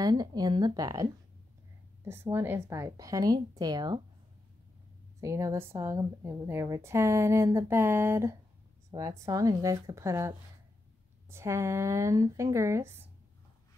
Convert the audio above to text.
In the Bed. This one is by Penny Dale. So you know the song, there were 10 in the bed. So that song, and you guys could put up 10 fingers.